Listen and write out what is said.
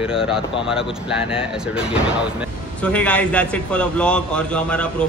फिर रात को हमारा कुछ प्लान है SWL gaming house में। So hey guys, that's it for the vlog. और जो हमारा प्रो